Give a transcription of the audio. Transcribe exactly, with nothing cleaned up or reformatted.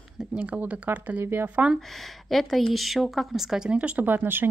На дне колоды карта Левиафан. Это еще, как вам сказать, это не то чтобы отношения.